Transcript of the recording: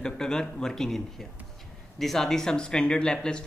Dr. Garg working in here. These are the some standard Laplace.